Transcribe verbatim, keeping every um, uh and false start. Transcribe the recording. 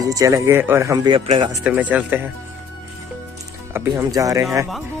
ये चले गए और हम भी अपने रास्ते में चलते हैं। अभी हम जा रहे हैं।